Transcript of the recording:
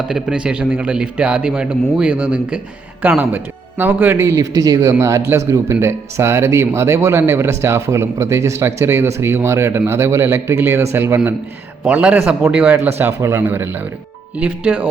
കാത്തിരിപ്പിന് ശേഷം നിങ്ങളുടെ ലിഫ്റ്റ് ആദ്യമായിട്ട് മൂവ് ചെയ്യുന്നത് നിങ്ങൾക്ക് കാണാൻ പറ്റും. നമുക്ക് വേണ്ടി ഈ ലിഫ്റ്റ് ചെയ്തു തന്ന അറ്റ്ലസ് ഗ്രൂപ്പിന്റെ സാരഥിയും അതേപോലെ തന്നെ ഇവരുടെ സ്റ്റാഫുകളും, പ്രത്യേകിച്ച് സ്ട്രക്ചർ ചെയ്ത ശ്രീകുമാർ ഏട്ടൻ, അതേപോലെ ഇലക്ട്രിക്കൽ ചെയ്ത സെൽവണ്ണൻ, വളരെ സപ്പോർട്ടീവായിട്ടുള്ള സ്റ്റാഫുകളാണ് ഇവരെല്ലാവരും. ലിഫ്റ്റ്.